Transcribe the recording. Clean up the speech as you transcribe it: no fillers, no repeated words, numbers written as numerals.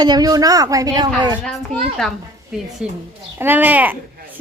ยังอยู่นอกไปพี่น้องเลย น้ำพี่ตำตีชิน อันนั่นแหละ.